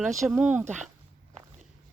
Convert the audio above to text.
ละชั่วโมงจ้ะ